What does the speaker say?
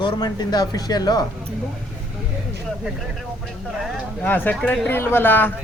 ಗೌರ್ಮೆಂಟಿಂದ ಅಫಿಷಿಯಲ್ಲು? ಹಾಂ, ಸೆಕ್ರೆಟ್ರಿ ಇಲ್ವಲ್ಲ?